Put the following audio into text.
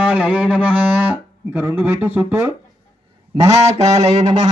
నమః. ఇంకా రెండు పెట్టు చుట్టూ. మహాకాళై నమః.